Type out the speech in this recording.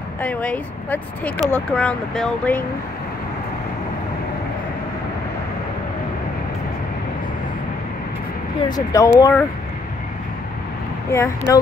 Anyways, let's take a look around the building. Here's a door. Yeah, no.